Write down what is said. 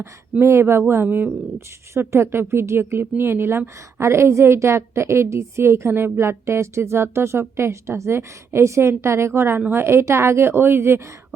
মেয়ে বাবু, আমি ছোট্ট একটা ভিডিও ক্লিপ নিয়ে নিলাম। আর এই যে এইটা একটা এডিসি, এইখানে ব্লাড টেস্ট যত সব টেস্ট আছে এই সেন্টারে করানো হয়। এইটা আগে ওই যে।